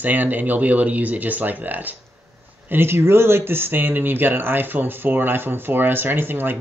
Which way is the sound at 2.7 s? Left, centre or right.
Right.